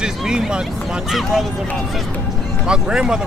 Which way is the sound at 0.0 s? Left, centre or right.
Centre.